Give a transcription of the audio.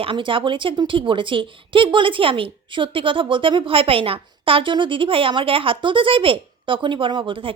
আমি যা বলেছি একদম ঠিক বলেছি, ঠিক বলেছি আমি। সত্যি কথা বলতে আমি ভয় পাই না, তার জন্য দিদিভাই আমার গায়ে হাত তুলতে চাইবে? তখনই বড়মা বলতে থাকে।